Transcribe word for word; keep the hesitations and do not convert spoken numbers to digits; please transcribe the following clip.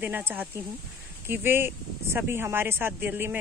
देना चाहती हूँ कि वे सभी हमारे साथ दिल्ली में।